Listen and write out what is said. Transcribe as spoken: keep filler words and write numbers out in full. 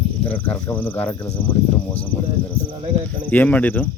ಈ ಥರ ಕರ್ಕೊಬಂದು ಗಾರ ಕೆಲಸ ಮಾಡಿ ಈ ಥರ ಮೋಸ ಮಾಡ್ತಿದ್ದಾರೆ ಸರ್. ಏನು ಮಾಡಿರು?